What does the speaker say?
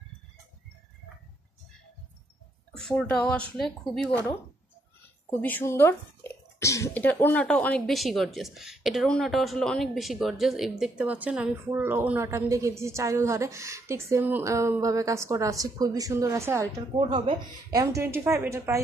ফুলটাও আসলে খুবই বড়, খুবই সুন্দর। এটার ওড়নাটাও অনেক বেশি গর্জিয়াস। এটার ওড়নাটাও আসলে অনেক বেশি গর্জিয়াস। দেখতে পাচ্ছেন আমি ফুল ওড়নাটা আমি দেখিয়ে দিচ্ছি, চারিধারে ঠিক সেম ভাবে কাজ করা আছে, খুবই সুন্দর আছে। আর এটার কোড হবে M25। এটার প্রাইস।